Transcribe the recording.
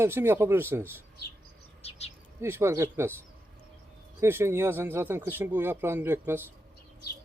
Mevsim yapabilirsiniz. Hiç fark etmez. Kışın, yazın, zaten kışın bu yaprağını dökmez.